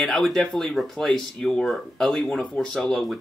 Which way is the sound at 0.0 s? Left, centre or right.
Centre.